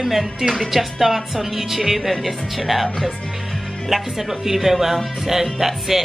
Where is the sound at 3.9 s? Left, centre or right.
Centre.